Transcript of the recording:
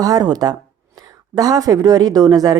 बहार होता. 10 फेब्रुवारी 2000.